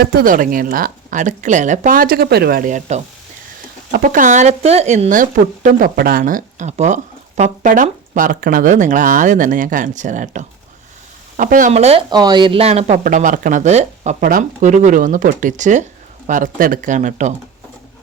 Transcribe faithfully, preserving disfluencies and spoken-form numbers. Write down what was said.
കാലത്ത് തുടങ്ങിയുള്ള അടുക്കളയിലെ പാചക പരിപാടി കേട്ടോ. അപ്പോൾ കാലത്ത് ഇന്ന് പുട്ടും പപ്പടമാണ്. അപ്പോൾ പപ്പടം വറക്കണത് നിങ്ങൾ ആദ്യം തന്നെ ഞാൻ കാണിച്ചു തരാം കേട്ടോ. അപ്പോൾ നമ്മൾ ഓയിലാണ് പപ്പടം വറക്കണത്. പപ്പടം കുരു കുരുവെന്ന് പൊട്ടിച്ച് വറുത്തെടുക്കുകയാണ് കേട്ടോ.